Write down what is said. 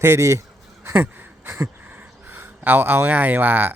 ท่ดี เอาง่ายว่า